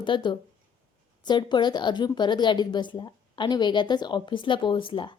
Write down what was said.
होता तो. चटपडत अर्जुन परत गाडीत बसला आणि वेगातच ऑफिसला पोहोचला.